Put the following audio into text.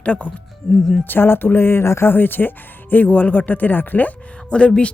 একটা চালা তুলে রাখা হয়েছে। এই গোয়াল ঘরটাতে রাখলে ওদের।